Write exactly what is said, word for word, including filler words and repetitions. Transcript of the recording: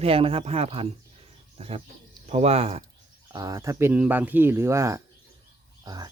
แพงนะครับ ห้าพัน นะครับ เพราะว่า อ่าถ้าเป็นบางที่หรือว่า อ่า